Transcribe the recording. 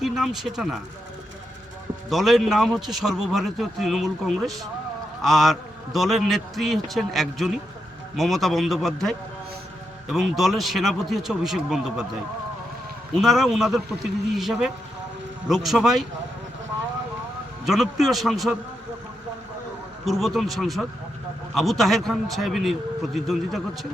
কি নাম সেটা না, দলের নাম হচ্ছে সর্বভারতীয় তৃণমূল কংগ্রেস, আর দলের নেত্রী হচ্ছেন একজনই, মমতা বন্দ্যোপাধ্যায়, এবং দলের সেনাপতি হচ্ছে অভিষেক বন্দ্যোপাধ্যায়। ওনারা ওনাদের প্রতিনিধি হিসাবে লোকসভায় জনপ্রিয় সাংসদ, পূর্বতন সাংসদ আবু তাহের খান সাহেব প্রতিদ্বন্দ্বিতা করছেন।